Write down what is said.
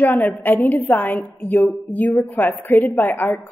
Drawn of any design you request created by our